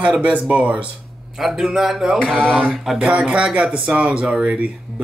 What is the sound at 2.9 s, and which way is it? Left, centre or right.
Speech, right.